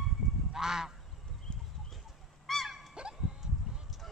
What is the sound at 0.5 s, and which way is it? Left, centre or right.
Goose, centre.